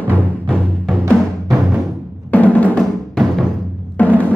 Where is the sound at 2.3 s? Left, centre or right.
Left.